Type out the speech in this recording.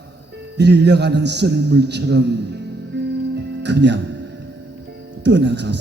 밀려가는 썰물처럼 그냥 떠나갔.